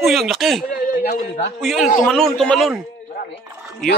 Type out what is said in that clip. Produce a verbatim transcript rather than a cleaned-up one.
Uy, ang laki. Uy, ay, tumalon, tumalon. Iyo.